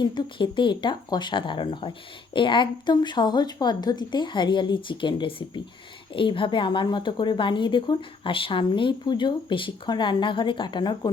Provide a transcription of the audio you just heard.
কিন্তু খেতে এটা অসাধারণ হয়। এ একদম সহজ পদ্ধতিতে হরিয়ালি চিকেন রেসিপি। এইভাবে আমার মতো করে বানিয়ে দেখুন। আর সামনেই পুজো, বেশিক্ষণ রান্নাঘরে কাটানোর কোনো